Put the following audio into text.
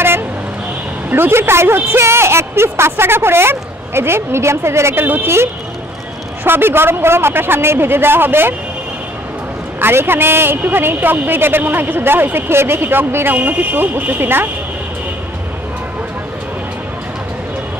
পারেন। লুচির প্রাইস হচ্ছে এক পিস 5 টাকা করে। এই যে মিডিয়াম সাইজের একটা লুচি, সবই গরম গরম আপনার সামনেই ভেজে দেওয়া হবে। আর এখানে একটুখানি টক দই টাইপের মনে হয় কিছু দেওয়া হয়েছে, খেয়ে দেখি টক দই না অন্য কিছু বুঝতেছি না।